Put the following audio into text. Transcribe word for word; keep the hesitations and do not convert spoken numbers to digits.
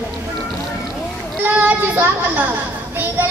जज़ाकल्लाह।